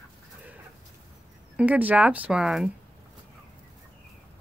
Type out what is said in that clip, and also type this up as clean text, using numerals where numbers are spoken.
Good job, Swan.